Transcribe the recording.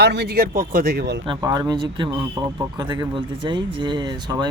পাওয়ার মিউজিকের পক্ষ থেকে বলো। না, পাওয়ার মিউজিককে পক্ষ থেকে বলতে চাই যে সবাই।